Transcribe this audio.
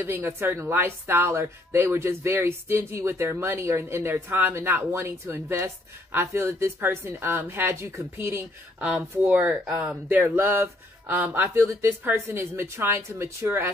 Living a certain lifestyle, or they were just very stingy with their money or in their time and not wanting to invest. I feel that this person had you competing for their love. I feel that this person is trying to mature.